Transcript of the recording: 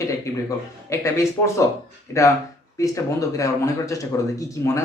এটা active recall. একটা page পড়ছো, এটা পেজটা বন্ধ করে আবার মনে করার চেষ্টা করো যে কি কি মনে।